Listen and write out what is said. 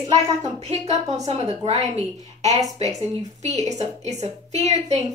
It's like I can pick up on some of the grimy aspects, and you fear. It's a fear thing.